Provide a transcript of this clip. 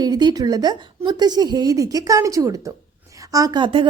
എഴുതിയിട്ടുള്ളത് മുത്തശ്ശി ഹെയ്ദിക്ക് കാണിച്ചു കൊടുത്തു. ആ കഥ.